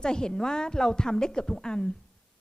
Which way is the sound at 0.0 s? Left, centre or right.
Centre.